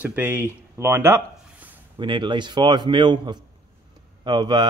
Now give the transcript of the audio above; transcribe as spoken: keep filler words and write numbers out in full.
To be lined up. We need at least five mil of, of uh,